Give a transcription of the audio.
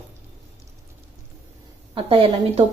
आता याला मी